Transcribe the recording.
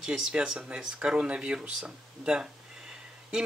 Связанные с коронавирусом, да.